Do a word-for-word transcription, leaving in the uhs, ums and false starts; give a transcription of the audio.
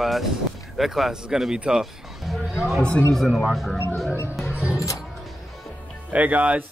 Class. That class is gonna be tough. Let's see who's in the locker room today. Hey guys.